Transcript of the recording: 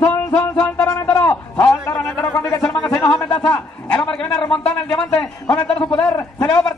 Soltaron el toro, soltaron el toro con Miguel Salamanca, se enoja Mendoza. El hombre que viene remontando el diamante con el toro su poder, se le va.